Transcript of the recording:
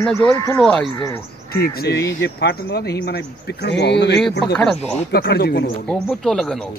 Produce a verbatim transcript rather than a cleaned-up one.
هن جو وري ٿلهو آهي ٿورو. ٺيڪ. هي جي ڦاٽندو آهي نه، هي معنيٰ پکڙندو آهي، هن ۾ پکڙندو آهي، پکڙندو ڪونه هو، بتو لڳندو.